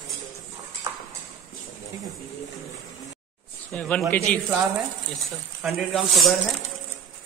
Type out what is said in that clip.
ठीक है, इसमें 1 kg flour है, 100 ग्राम शुगर है।